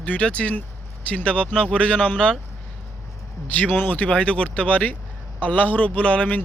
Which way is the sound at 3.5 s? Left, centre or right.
Left.